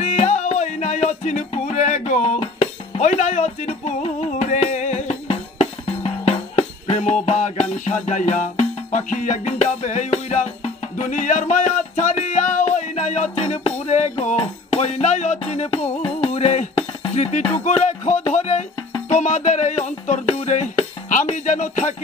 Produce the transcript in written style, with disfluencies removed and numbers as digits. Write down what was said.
ওই নাই অচিনপুরে গো, ওই নাই অচিনপুরে। প্রেম বাগান সাজাইয়া পাখি একদিন যাবে উইরা, দুনিয়ার মায়া ছাড়িয়া ওই নাই অচিনপুরে গো, ওই নাই অচিনপুরে। স্মৃতিটুকু রেখো ধরে তোমাদের এই অন্তর জুড়ে, আমি যেন থাকি।